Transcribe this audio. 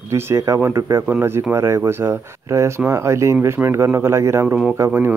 251 रुपियाँको नजिकमा रहेको छ र यसमा अहिले इन्भेस्टमेन्ट गर्नको लागि राम्रो मौका पनि।